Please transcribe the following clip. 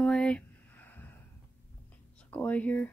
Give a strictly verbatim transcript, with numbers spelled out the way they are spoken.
Away. Let's go here.